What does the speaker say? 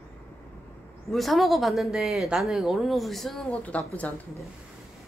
물 사 먹어봤는데 나는 얼음정수기 쓰는 것도 나쁘지 않던데요.